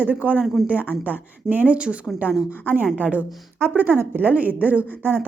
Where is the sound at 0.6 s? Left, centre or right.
Centre.